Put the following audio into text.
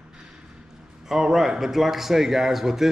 All right, but like I say, guys, with